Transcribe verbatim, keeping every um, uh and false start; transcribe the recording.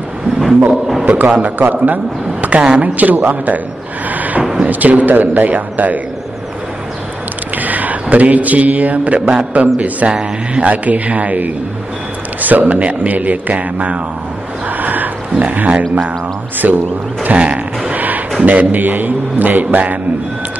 មុខបកនកតហ្នឹង ផ្កាហ្នឹងជ្រុះអស់ទៅ ជ្រុះទៅដីអស់ទៅ។ ព្រះរាជាព្រះបាទពំពិសាឲ្យគេហៅសុមនៈមាលាកាមកណា ហៅមកសួរថា ណែនាយ នាយបាន